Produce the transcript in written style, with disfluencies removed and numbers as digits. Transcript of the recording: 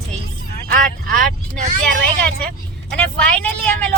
છે 8, 8:11 વાગ્યા છે અને ફાઇનલી અમે.